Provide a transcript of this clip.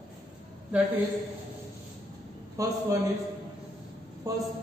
That is, first one is first.